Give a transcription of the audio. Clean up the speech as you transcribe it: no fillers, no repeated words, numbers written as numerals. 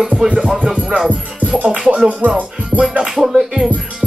For the underground, for I follow round. When I follow in.